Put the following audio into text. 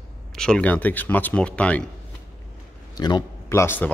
It's all gonna take much more time, you know, plus the